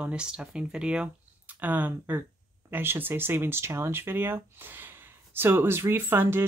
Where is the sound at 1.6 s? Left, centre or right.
Right.